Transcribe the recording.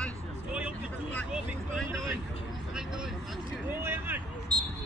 Behind the line. Behind the line. That's good.